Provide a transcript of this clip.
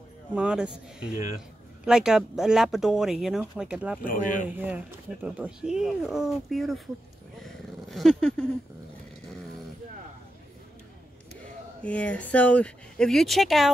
Modest. Yeah. Like a Labrador, you know, like a Labrador. Oh, yeah. Yeah. Labrador here, oh, beautiful. Yeah, so if you check out.